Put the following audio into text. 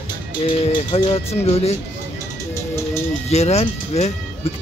Hayatın böyle yerel ve